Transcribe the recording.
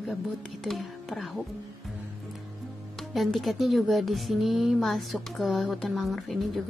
Boat itu ya, perahu. Dan tiketnya juga di sini masuk ke hutan mangrove ini juga.